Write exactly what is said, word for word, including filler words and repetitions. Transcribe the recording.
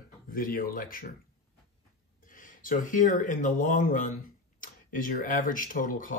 video lecture. So here in the long run is your average total cost.